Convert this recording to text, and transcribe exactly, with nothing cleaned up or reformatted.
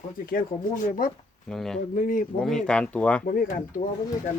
ผมสิเขียนข้อมูลไว้เบิด นั่นไง ไม่มี บ่มีการตัว บ่มีการตัวบ่มีการ